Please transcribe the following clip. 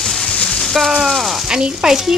ก็อันนี้ไปที่